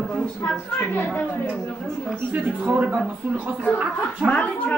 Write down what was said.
ისეთი ცხოვრება მოსულიყოს, რომ აქაც მალე.